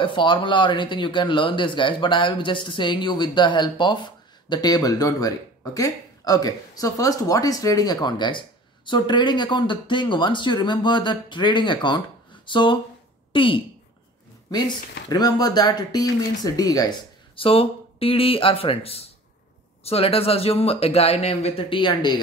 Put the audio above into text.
A formula or anything, you can learn this, guys, but I will be just saying you with the help of the table, don't worry. Okay. So first, what is trading account, guys? So trading account, the thing, once you remember the trading account, so T means, remember that T means D, guys. So TD are friends. So let us assume a guy named with T and D,